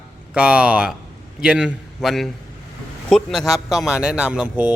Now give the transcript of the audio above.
ก็ เย็นวัน พุธนะครับ ก็มาแนะนำลำโพ